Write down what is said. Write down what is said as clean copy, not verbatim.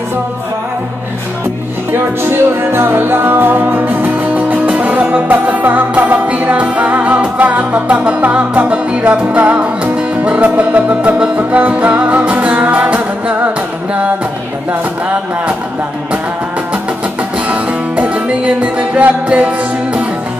Is on fire. Your children are alone. And the million in a drop dead suit.